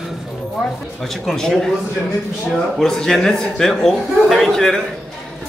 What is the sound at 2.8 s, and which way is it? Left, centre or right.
A man's voice, centre.